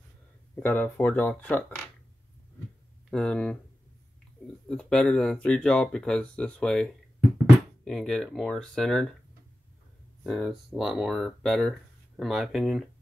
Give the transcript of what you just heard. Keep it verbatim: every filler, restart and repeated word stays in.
I got a four jaw chuck, and it's better than a three jaw because this way you can get it more centered, and it's a lot more better in my opinion.